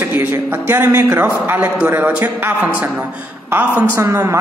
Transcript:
શકીએ છીએ. અત્યારે મેં એક રફ આલેખ દોરેલો છે આ ફંક્શનનો. આ ફંક્શનનો.